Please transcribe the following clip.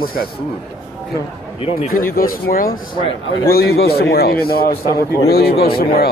Almost got food. No. You don't need to Can you go somewhere else? Right. Will you go somewhere else? Even though I was telling people Will you go somewhere else?